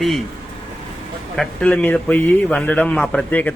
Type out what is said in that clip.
కట్టెల మీద పొయ్యి వండడం మా ప్రత్యేకత.